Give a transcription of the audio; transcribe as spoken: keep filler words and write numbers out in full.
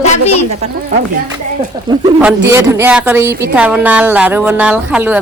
ভণ্টিয়ে ধুনীয়া কৰি পিঠা বনাল, লাৰু বনাল, খালো।